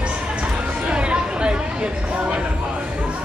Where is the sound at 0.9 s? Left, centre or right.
Right.